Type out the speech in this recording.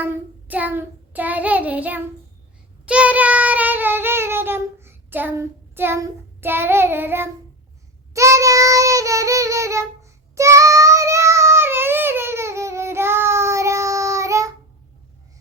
ചം ചരരരം ചരാരരരരം ചം ചം ചരരരം ചരാരരരരം ചരാരരരരരാരാര.